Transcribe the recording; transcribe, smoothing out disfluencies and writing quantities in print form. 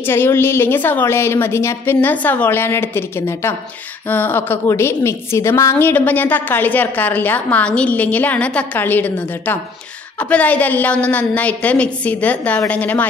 ചെറിയ ഉള്ളി ഇല്ലെങ്കിൽ സവോള ആയാലും മതി. ഞാൻ ഇപ്പം ഇന്ന് സവോളയാണ് എടുത്തിരിക്കുന്നത് കേട്ടോ. ഒക്കെ കൂടി മിക്സ് ചെയ്ത് മാങ്ങ ഇടുമ്പോൾ ഞാൻ തക്കാളി ചേർക്കാറില്ല, മാങ്ങ ഇല്ലെങ്കിലാണ് തക്കാളി ഇടുന്നത് കേട്ടോ. അപ്പോൾ ഇതെല്ലാം ഒന്ന് നന്നായിട്ട് മിക്സ് ചെയ്ത് ഇതാ അവിടെ ഇങ്ങനെ മാറ്റി.